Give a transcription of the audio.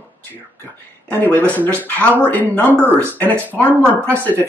Dear God. Anyway, listen, there's power in numbers, and it's far more impressive if